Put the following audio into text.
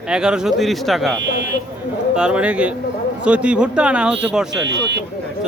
1130 টাকা। তার মানে কি চৈতি ভুট্টা না হচ্ছে বর্ষালি?